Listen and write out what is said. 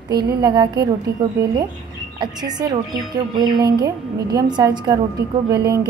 तेली लगा के रोटी को बेले। अच्छे से रोटी को बेल लेंगे। मीडियम साइज का रोटी को बेलेंगे।